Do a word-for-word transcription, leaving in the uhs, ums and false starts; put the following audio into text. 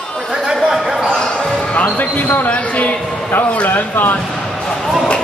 藍色天偷兩次，九號兩犯。